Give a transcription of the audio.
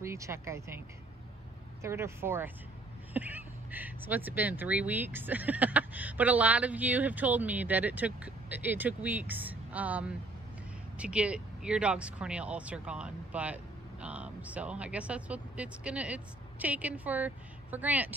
Recheck, I think. Third or fourth. So what's it been, 3 weeks? But a lot of you have told me that it took weeks to get your dog's corneal ulcer gone. But so I guess that's what it's taken for Grant.